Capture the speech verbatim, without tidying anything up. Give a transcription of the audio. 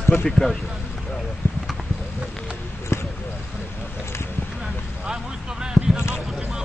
Šta ti kaže? Ajmo isto vreme mi da doskočimo.